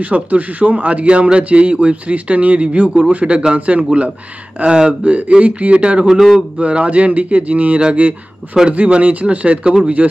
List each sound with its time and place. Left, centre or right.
0.0 s a man's voice: right